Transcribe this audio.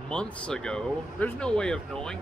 Months ago. There's no way of knowing.